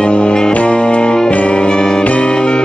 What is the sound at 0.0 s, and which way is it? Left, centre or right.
Music, left.